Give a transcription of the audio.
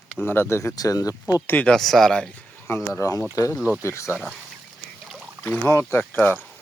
আপনারা দেখেছেন যে প্রতিটা চারাই আল্লাহর রহমতে লতির চারা, নিহত একটা।